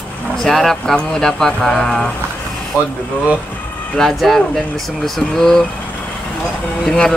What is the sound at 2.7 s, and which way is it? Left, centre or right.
Speech, left.